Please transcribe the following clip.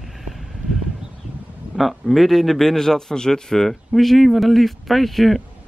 Nou, midden in de binnenstad van Zutphen. Moet je zien, wat een lief padje.